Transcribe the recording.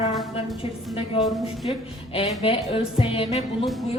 Paragrafların içerisinde görmüştük ve ÖSYM bunu bu yıl